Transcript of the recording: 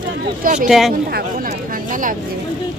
Stand. থাকবো না, ঠান্ডা লাগছে।